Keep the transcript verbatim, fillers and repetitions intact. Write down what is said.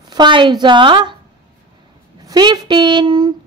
Fives are fifteen.